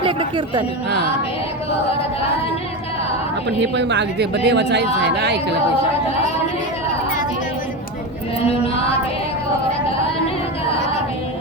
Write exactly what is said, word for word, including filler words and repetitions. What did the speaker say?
इकडे कीर्तन. हा, आपण हे पण माग देवाचं आईच आहे ना, ऐकायला पाहिजे.